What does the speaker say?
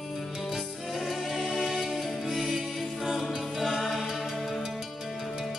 Save me from the fire.